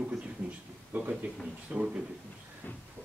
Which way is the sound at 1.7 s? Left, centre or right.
Right.